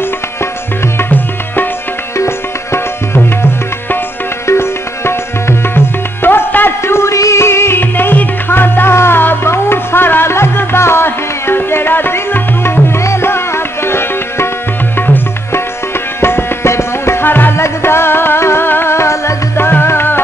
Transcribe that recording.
टोटा चूरी नहीं खांदा, बहुत सारा लगदा है जेड़ा दिल तू लांदा, ते बहुत सारा लगदा लगदा।